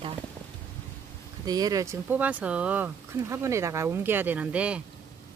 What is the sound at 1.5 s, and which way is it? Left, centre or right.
Speech, centre.